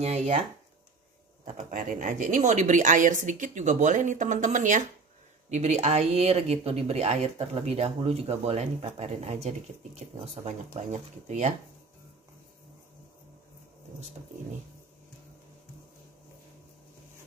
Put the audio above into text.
Ya. Kita peperin aja. Ini mau diberi air sedikit juga boleh nih teman-teman ya. Diberi air gitu, diberi air terlebih dahulu juga boleh nih, peperin aja dikit-dikit, nggak usah banyak-banyak gitu ya. Tuh, seperti ini.